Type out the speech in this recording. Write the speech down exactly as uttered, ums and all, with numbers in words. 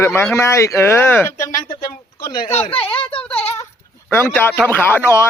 มาข้างหน้าอีกเออ เต็มเต็มนั่งเต็มเต็มก้นเลยเออ จับไหนอะจับไหนอะ ไม่ต้องจับทำขาอ่อน